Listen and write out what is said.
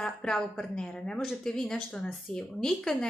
pravog partnera. Ne možete vi nešto na silu. Nikad ne.